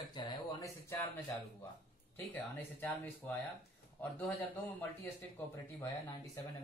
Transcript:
Structure है वो 1904 में चालू हुआ, ठीक है, 1904 में इसको आया। और 2002 में multi state cooperative आया, 97।